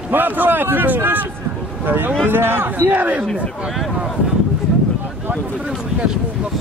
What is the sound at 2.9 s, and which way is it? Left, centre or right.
Speech, right.